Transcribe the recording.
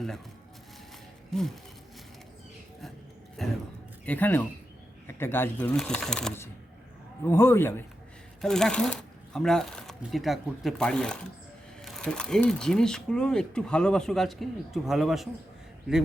দেখো, দেখো এখানেও একটা গাছ বেরোনোর চেষ্টা করেছে এবং হয়েও যাবে। তাহলে দেখো আমরা যেটা করতে পারি আর কি। তো এই জিনিসগুলো একটু ভালোবাসো গাছকে, একটু ভালোবাসো। দেখবে।